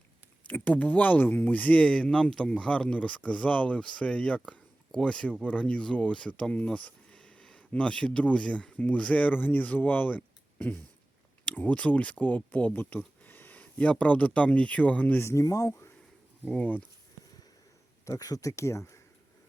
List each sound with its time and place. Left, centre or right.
0.4 s speech: left
15.2 s speech: left
16.5 s speech: left
18.0 s speech: left